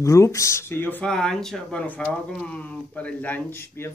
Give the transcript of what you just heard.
Grups. Sí, jo fa anys, bueno, fa com un parell d'anys, havia.